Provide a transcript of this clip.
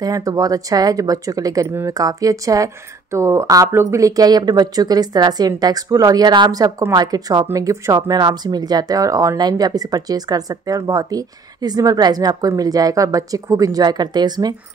हैं तो बहुत अच्छा है, जो बच्चों के लिए गर्मी में काफ़ी अच्छा है। तो आप लोग भी लेके आइए अपने बच्चों के लिए इस तरह से इंटेक्स पूल, और ये आराम से आपको मार्केट शॉप में, गिफ्ट शॉप में आराम से मिल जाता है और ऑनलाइन भी आप इसे परचेज़ कर सकते हैं और बहुत ही रीजनेबल प्राइस में आपको मिल जाएगा और बच्चे खूब इंजॉय करते हैं इसमें।